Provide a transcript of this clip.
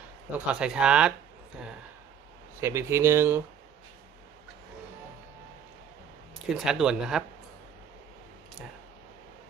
ลองถอดสายชาร์จ เสียบอีกทีนึง ขึ้นชาร์จด่วนนะครับ